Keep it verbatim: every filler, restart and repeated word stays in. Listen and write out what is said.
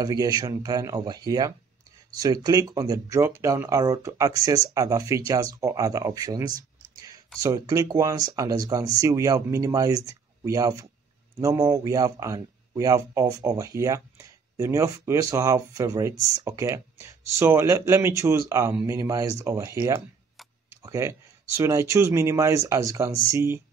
Navigation pane over here. So you click on the drop down arrow to access other features or other options. So you click once, and as you can see, we have minimized, we have normal, we have and we have off over here. Then we, have, we also have favorites. Okay, so let, let me choose um minimized over here. Okay, so when I choose minimize, as you can see,